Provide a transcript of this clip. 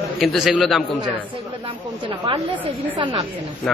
কিন্তু সেগুলো দাম কমছে না। সেগুলোর দাম কমছে না, বাড়লে সেই জিনিস আর নামছে না। না।